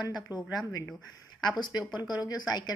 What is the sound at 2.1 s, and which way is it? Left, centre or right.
Speech, left.